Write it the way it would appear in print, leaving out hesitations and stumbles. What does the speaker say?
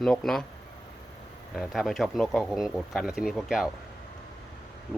นกเนาะ ถ้าไม่ชอบนกก็คงอดกันนะที่นี้พวกเจ้า